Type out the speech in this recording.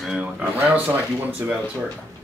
Man, like, The round sound like you wanted to battle Twork.